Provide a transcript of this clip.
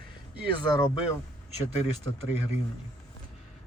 І заробив 403 гривні.